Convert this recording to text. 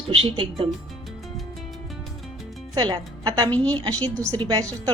खुशीत एकदम. चला आता मी ही अशी दुसरी बॅच.